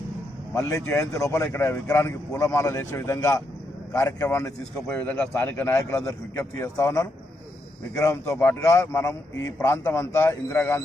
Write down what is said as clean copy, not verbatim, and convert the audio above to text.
మళ్ళీ జయంతి లోపల ఇక్కడ విగ్రహానికి పూలమాలలు వేసే విధంగా కార్యక్రమాన్ని తీసుకుపోయే విధంగా స్థానిక నాయకులందరికీ విజ్ఞప్తి చేస్తా ఉన్నాను. విగ్రహంతో పాటుగా మనం ఈ ప్రాంతం అంతా ఇందిరాగాంధీ.